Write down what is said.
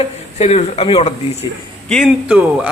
সেটা আমি অর্ডার দিয়েছি, কিন্তু।